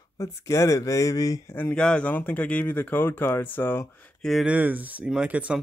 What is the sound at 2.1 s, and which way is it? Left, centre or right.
Speech, left.